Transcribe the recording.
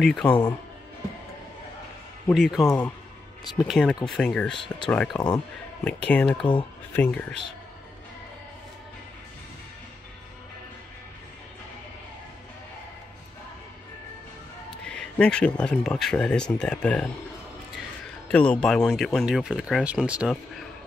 What do you call them? What do you call them? It's mechanical fingers. That's what I call them. Mechanical fingers. And actually 11 bucks for that isn't that bad. Got a little buy one, get one deal for the Craftsman stuff.